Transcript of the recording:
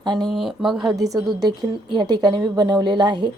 आणि मग हळदीचं दूध देखील या ठिकाणी मी बनवलेलं आहे.